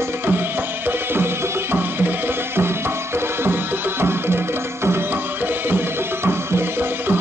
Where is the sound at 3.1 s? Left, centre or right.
Right.